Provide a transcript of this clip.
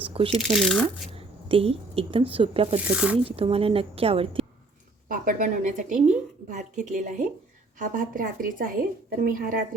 खुशीत बनवूया, तेही एकदम सोप्या पद्धतीने, जी तुम्हाला नक्की आवडते. पापड बनवण्यासाठी मी भात घेतलेला आहे. हा भात रात्रीचा आहे, तर मी हा रात्री.